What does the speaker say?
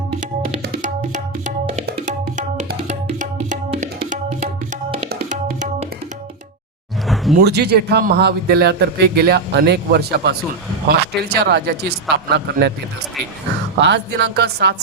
मुळजी जेठा महाविद्यालयातर्फे गेल्या अनेक वर्षापासून हॉस्टेलच्या राजाची स्थापना करण्यात येत असते. आज दिनांक 7.